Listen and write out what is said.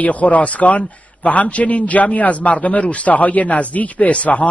خراسکان و همچنین جمعی از مردم روستاهای نزدیک به اصفهان.